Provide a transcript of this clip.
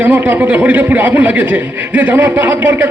জানোয়ারটা আপনাদের হরিদেবপুরে আগুন লাগিয়েছে, যে জানোয়ারটা আকবরকে।